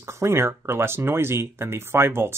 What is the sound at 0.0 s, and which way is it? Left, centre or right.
Speech, right.